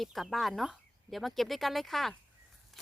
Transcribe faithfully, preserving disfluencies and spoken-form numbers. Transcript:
รีบกลับบ้านเนาะเดี๋ยวมาเก็บด้วยกันเลยค่ะ